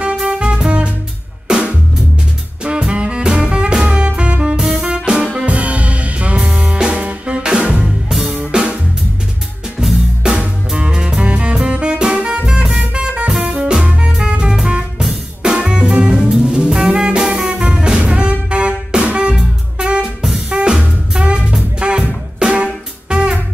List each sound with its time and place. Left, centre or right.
0.0 s music: right
1.5 s drum kit: right
2.6 s music: right
5.5 s music: right
7.8 s music: centre
8.5 s music: centre
9.8 s music: centre
14.7 s drum kit: right
15.4 s music: centre
19.8 s drum kit: centre
20.4 s music: centre